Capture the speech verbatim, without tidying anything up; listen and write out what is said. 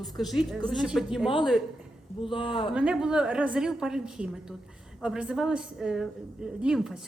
Скажіть, коротше, Значить, піднімали, була У мене було розрив паренхіми тут. Образувалась е, лімфа.